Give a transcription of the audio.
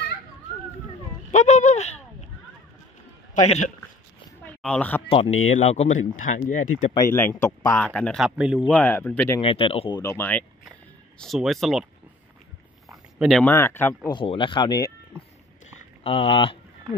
ไปไปไป ไปกันเถอะ เอาละครับ ตอนนี้เราก็มาถึงทางแยกที่จะไปแหล่งตกปลากันนะครับ ไม่รู้ว่ามันเป็นยังไงแต่โอ้โหดอกไม้ สวยสลด เป็นอย่างมากครับ โอ้โห และคราวนี้